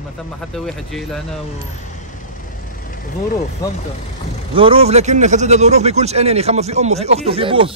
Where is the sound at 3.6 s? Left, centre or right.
Centre.